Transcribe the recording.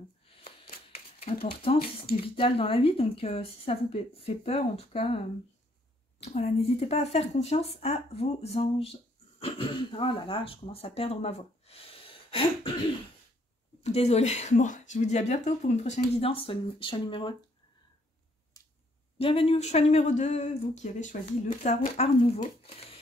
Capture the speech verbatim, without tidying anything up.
important, si ce n'est vital dans la vie. Donc euh, si ça vous fait peur, en tout cas, euh, voilà, n'hésitez pas à faire confiance à vos anges. Oh là là, je commence à perdre ma voix. Désolée. Bon, je vous dis à bientôt pour une prochaine guidance, choix numéro un. Bienvenue au choix numéro deux, vous qui avez choisi le tarot Art Nouveau.